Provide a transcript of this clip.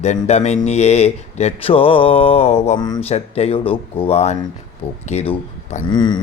ദണ്ഡമെന്നിയേ രക്ഷോവംശത്തെയൊടുക്കുവാൻ പൊക്കിതു.